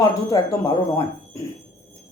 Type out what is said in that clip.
অর্ধ তো একদম ভালো নয়।